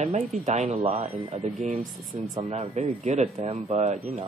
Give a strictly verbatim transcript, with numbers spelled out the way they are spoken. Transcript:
I might be dying a lot in other games since I'm not very good at them, but you know.